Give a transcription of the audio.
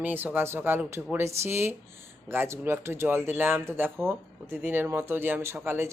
আমি সকাল সকাল উঠে পড়েছি, গাছগুলো একটু জল দিলাম। তো দেখো প্রতিদিনের মতো যে আমি সকালে।